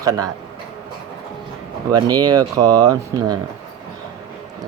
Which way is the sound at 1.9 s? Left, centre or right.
Centre.